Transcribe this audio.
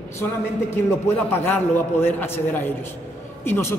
Solamente quien lo pueda pagar lo va a poder acceder a ellos. Y nosotros